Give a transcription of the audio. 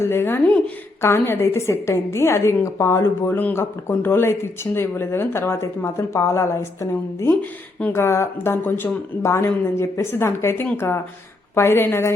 కానీ అదైతే సెట్ అయింది. అది ఇంకా పాలు బోలు ఇంకా అప్పుడు కొన్ని రోజులు అయితే ఇచ్చిందో ఇవ్వలేదో కానీ తర్వాత అయితే మాత్రం పాలు అలా ఇస్తూనే ఉంది. ఇంకా దాని కొంచెం బాగానే ఉందని చెప్పేసి దానికైతే ఇంకా పైరైనా కానీ.